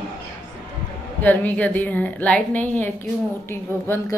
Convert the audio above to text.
गर्मी का दिन है, लाइट नहीं है, क्यों टीवी बंद कर।